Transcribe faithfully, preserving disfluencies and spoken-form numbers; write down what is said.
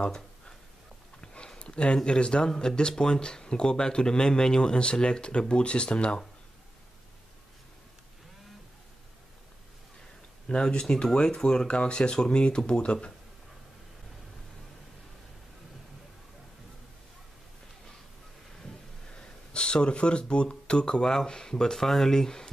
Out. And it is done. At this point, go back to the main menu and select Reboot System Now. Now you just need to wait for your Galaxy S four Mini to boot up. So the first boot took a while, but finally